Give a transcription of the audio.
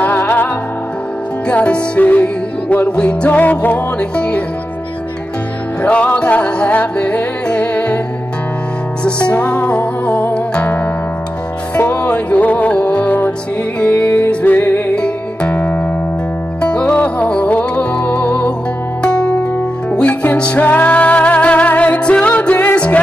I've gotta say what we don't wanna hear. But all I have left is a song for your tears, babe. Oh, we can try to disguise.